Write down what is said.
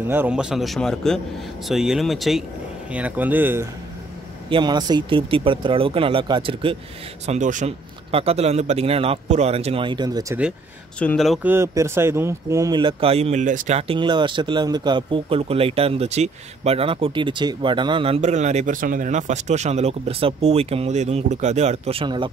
ரொம்ப சந்தோஷமாக இருக்குது. ஸோ எலுமிச்சை எனக்கு வந்து என் மனசை திருப்திப்படுத்துகிற அளவுக்கு நல்லா காய்ச்சிருக்கு, சந்தோஷம். பக்கத்தில் வந்து பார்த்திங்கன்னா நாக்பூர் ஆரஞ்சுன்னு வாங்கிட்டு வந்து வச்சது. ஸோ இந்தளவுக்கு பெருசாக எதுவும் பூவும் இல்லை, காயும் இல்லை. ஸ்டார்டிங்கில் வருஷத்தில் வந்து பூக்களுக்கு லைட்டாக இருந்துச்சு, பட் ஆனால் கொட்டிடுச்சு. பட் ஆனால் நண்பர்கள் நிறைய பேர் சொன்னது என்னென்னா, ஃபஸ்ட் வருஷம் அந்தளவுக்கு பெருசாக பூ வைக்கும் போது எதுவும் கொடுக்காது, அடுத்த வருஷம் நல்லா.